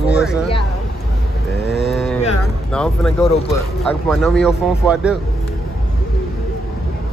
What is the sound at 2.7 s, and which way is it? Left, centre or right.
Speech, centre.